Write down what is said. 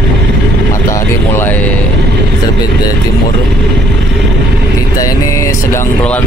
Matahari mulai terbit dari timur. Kita ini sedang keluar.